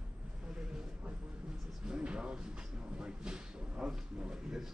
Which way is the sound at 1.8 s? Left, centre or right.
Right.